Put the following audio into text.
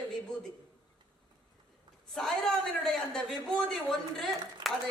விபூதி, சாய்ராமினுடைய அந்த விபூதி ஒன்று அதை.